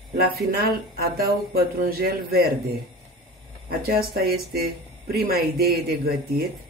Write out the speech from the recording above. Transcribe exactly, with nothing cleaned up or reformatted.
La final adaug pătrunjel verde. Aceasta este prima idee de gătit.